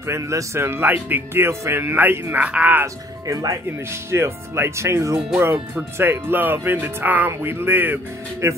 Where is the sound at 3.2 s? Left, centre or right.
Right.